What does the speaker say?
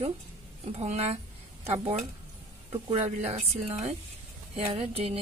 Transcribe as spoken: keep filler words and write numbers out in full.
ভঙা টাবৰ টুকুৰাবিলাক আছিল নহয়, সেয়াৰে ড্ৰেইনেজ।